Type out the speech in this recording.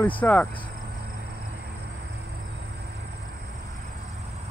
Sucks.